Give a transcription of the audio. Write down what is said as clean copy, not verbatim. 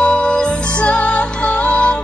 Sa.